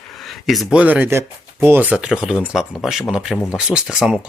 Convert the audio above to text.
Із бойлера йде поза трьохходовим клапаном. Бачимо, напряму в насос, так само.